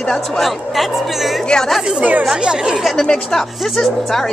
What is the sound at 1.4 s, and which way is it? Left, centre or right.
Speech, centre.